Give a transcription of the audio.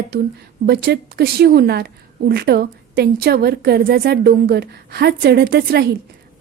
त्यातून बचत कशी होणार? उलटं त्यांच्यावर कर्जाचा डोंगर हा चढतच राहील.